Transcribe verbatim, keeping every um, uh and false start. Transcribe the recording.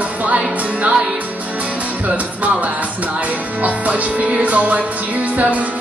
Fight tonight, 'cause it's my last night. I'll fight your fears, I'll wipe tears that was.